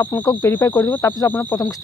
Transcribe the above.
আপোনালোকক ভেৰিফাই কৰি দিব। তাৰপিছত আপোনাৰ প্ৰথম।